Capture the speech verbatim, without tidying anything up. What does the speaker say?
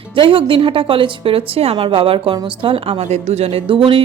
যাই হোক, দিনহাটা কলেজ পেরোচ্ছে, আমার বাবার কর্মস্থল, আমাদের দুজনের দুবোনের।